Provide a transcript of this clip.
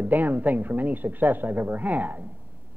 A damn thing from any success I've ever had.